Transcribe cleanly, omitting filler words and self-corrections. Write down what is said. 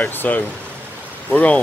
So we're gonna